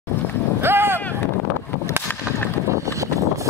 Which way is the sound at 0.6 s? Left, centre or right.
Right.